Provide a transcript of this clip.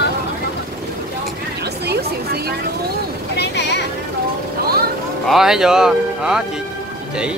Nhỏ xíu xìu xiu luôn. Đây nè. Đó. Đó, thấy chưa? Đó, chị chỉ.